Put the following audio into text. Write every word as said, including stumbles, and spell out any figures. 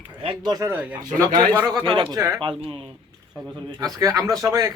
এক বছর হয়। সবচেয়ে বড় কথা হচ্ছে পাঁচ উম, ছয় বছর বেশি। আজকে আমরা সবাই।